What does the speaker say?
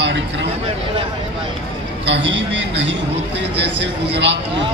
कार्यक्रम कहीं भी नहीं होते जैसे गुजरात में।